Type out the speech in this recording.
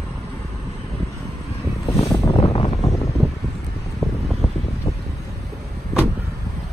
(no speech)